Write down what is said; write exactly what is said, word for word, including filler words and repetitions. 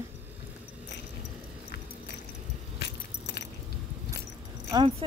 Until